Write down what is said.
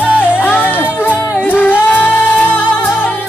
I rise.